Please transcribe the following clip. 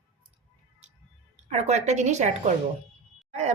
আর কয়েকটা জিনিস অ্যাড করব।